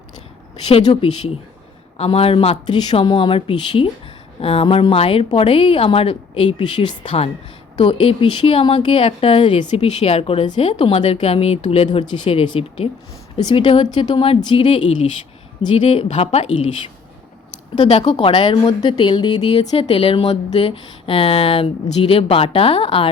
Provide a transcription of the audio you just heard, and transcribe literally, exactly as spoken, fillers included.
সেজো পিসি, আমার মাতৃসম আমার পিসি, আমার মায়ের পরেই আমার এই পিসির স্থান। তো এই পিসি আমাকে একটা রেসিপি শেয়ার করেছে, তোমাদেরকে আমি তুলে ধরছি সেই রেসিপিটি। রেসিপিটা হচ্ছে তোমার জিরে ইলিশ, জিরে ভাপা ইলিশ। তো দেখো কড়াইয়ের মধ্যে তেল দিয়ে দিয়েছে, তেলের মধ্যে জিরে বাটা আর।